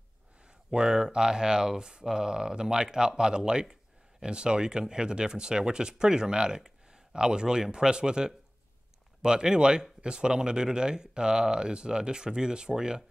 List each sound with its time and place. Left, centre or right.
0.7 s speech: centre